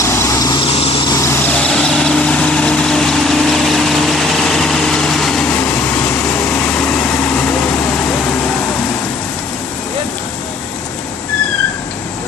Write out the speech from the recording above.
(no speech)